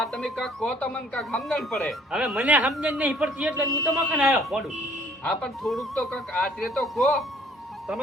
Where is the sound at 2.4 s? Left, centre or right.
Right.